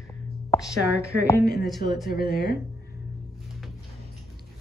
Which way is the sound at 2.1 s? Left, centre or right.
Left.